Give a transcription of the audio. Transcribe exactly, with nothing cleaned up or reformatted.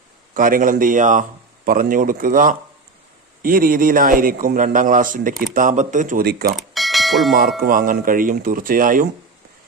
കാര്യങ്ങൾ എന്ത് ചെയ്യുക? പറഞ്ഞു കൊടുക്കുക. ഈ രീതിയിലായിരിക്കും രണ്ടാം ക്ലാസ്സിന്റെ കിതാബത്ത് ചോദിക്കുക. ഫുൾ മാർക്ക് വാങ്ങാൻ കഴിയും തീർച്ചയായും.